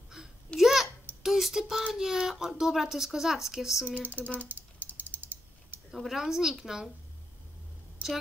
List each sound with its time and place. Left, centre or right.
0.6 s a sound: centre
1.2 s speech: centre
3.8 s speech: right
4.4 s typing: right
5.9 s speech: centre